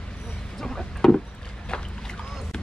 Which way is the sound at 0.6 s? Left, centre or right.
Centre.